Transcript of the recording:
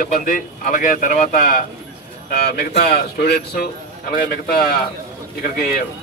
సిబ్బంది, అలాగే తర్వాత మిగతా స్టూడెంట్స్, అలాగే మిగతా ఇక్కడికి.